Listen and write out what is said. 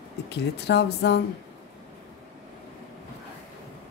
İkili trabzan.